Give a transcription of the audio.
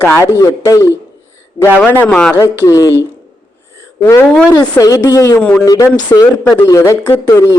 காரியத்தை கவனமாக கேள். ஒவ்வொரு செய்தியையும் உன்னிடம் சேர்ப்பது எதற்கு தெரியுமா?